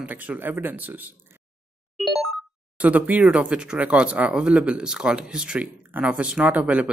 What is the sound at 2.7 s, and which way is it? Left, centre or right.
Speech, centre.